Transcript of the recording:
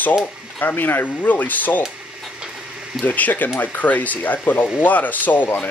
Salt, I mean, I really salt the chicken like crazy. I put a lot of salt on it.